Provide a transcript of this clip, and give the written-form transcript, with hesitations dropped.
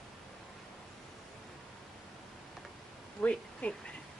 Wait, wait.